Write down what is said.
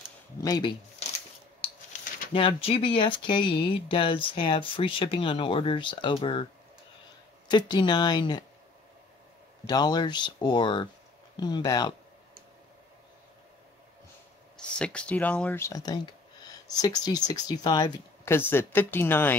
Maybe. Now, GBFKE does have free shipping on orders over $59 or about $60, I think. 60, 65, because the 59